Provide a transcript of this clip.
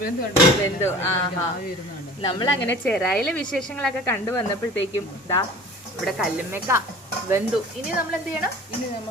വെന്തു. ആഹാ, നമ്മളങ്ങനെ ചെറായിലെ വിശേഷങ്ങളൊക്കെ കണ്ടു വന്നപ്പോഴത്തേക്കും ദാ ഇവിടെ കല്ലുമ്മക്ക വെന്തു. ഇനി നമ്മൾ എന്ത് ചെയ്യണം? ഇനി.